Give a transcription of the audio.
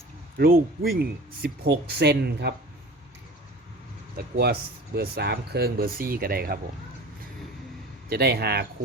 ลูกวิ่ง 16 เซนครับ ตะกั่วเบอร์3เครื่องเบอร์4ก็ได้ครับผม จะได้หาคู่